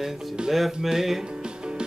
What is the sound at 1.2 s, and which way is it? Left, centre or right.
Music, right.